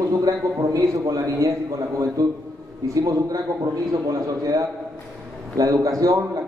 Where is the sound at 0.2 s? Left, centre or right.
Right.